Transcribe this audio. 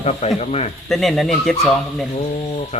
กลับไปกลับมา แต่เน้นนะเน้น72ผมเน้น โอ้คร